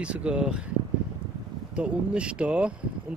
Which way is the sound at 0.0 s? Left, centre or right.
Centre.